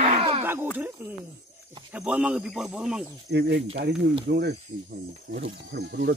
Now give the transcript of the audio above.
କାଁ କହୁଛୁ ରେ? ହେ ବଡ଼ ମାଙ୍କୁ ବିପଦ, ବଡ଼ ମାଙ୍କୁ। ଏ ଗାଡ଼ି ଯୋଉରେ।